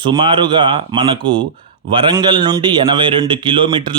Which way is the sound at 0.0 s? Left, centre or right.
Centre.